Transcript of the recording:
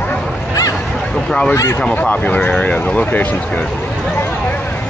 It'll probably become a popular area. The location's good.